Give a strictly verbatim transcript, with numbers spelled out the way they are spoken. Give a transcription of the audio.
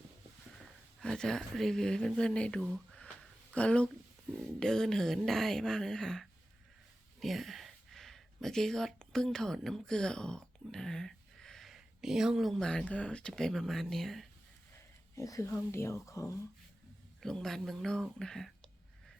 เราจะรีวิวให้เพื่อนๆได้ดู ก็ลูกเดินเหินได้บ้างนะคะ เนี่ย เมื่อกี้ก็เพิ่งถอดน้ำเกลือออกนะ นี่ห้องโรงพยาบาลก็จะเป็นประมาณเนี้ย ก็คือห้องเดียวของโรงพยาบาลเมืองนอกนะคะ